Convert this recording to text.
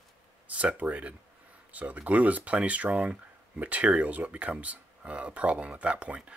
separated. So the glue is plenty strong. Material is what becomes a problem at that point.